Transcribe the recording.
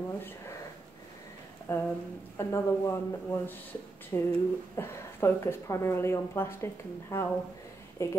Another one was to focus primarily on plastic and how it